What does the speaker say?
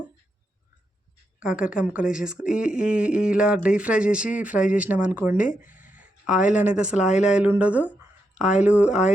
కాకరకాయ ముక్కలు వేసేసుకుని ఇలా డీప్ ఫ్రై చేసి ఫ్రై చేసినాం అనుకోండి, ఆయిల్ అనేది అసలు ఆయిల్ ఉండదు. ఆయిల్.